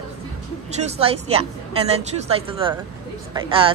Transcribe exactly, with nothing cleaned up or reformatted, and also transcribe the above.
Two slice, yeah, and then two slices of uh,